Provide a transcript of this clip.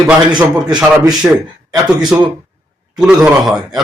বাহিনী সম্পর্কে সারা বিশ্বে এত কিছু তুলে ধরা হয়।